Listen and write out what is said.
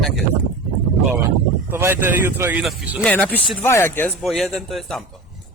Jak jest. Dobra. To wejdę jutro i napiszę. Nie, napiszcie dwa jak jest, bo jeden to jest tamto.